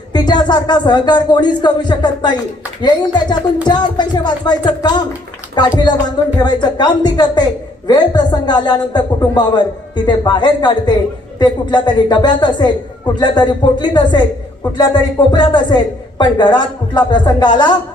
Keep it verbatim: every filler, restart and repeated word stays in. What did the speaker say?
तिच्यासारखा सहकार कोणीच करू शकत नाही. येईल त्याच्यातून चार पैसे वाचवायचं काम, काठीला बांधून ठेवायचं काम ती करते. वेळ प्रसंग आल्यानंतर कुटुंबावर तिथे बाहेर काढते. ते कुठल्या तरी डब्यात असेल, कुठल्या तरी पोटलीत असेल, कुठल्या तरी कोपऱ्यात असेल, पण घरात कुठला प्रसंग आला.